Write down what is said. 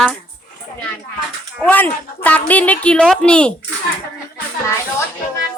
อ้วนตักดินได้กี่รถนี่ หลายรถประมาณ